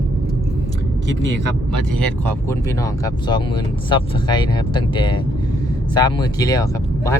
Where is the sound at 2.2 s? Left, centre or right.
Centre.